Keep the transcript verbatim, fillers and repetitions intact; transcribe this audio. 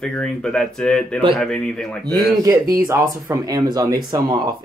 Figurines, but that's it. They don't But have anything like this. You can get these also from Amazon. They sell them off.